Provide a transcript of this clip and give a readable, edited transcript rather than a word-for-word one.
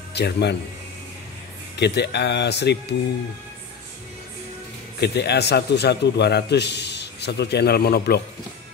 Jerman. GTA 1000, GTA 11200 satu channel monoblok.